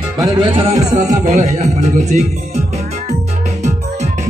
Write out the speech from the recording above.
Pada dua cara mesratna boleh ya, mani kucing.